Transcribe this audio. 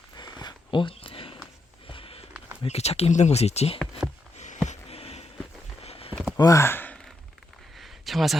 어? 왜 이렇게 찾기 힘든 곳에 있지? 와, 청화산.